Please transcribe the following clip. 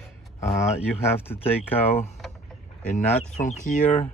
You have to take out a nut from here.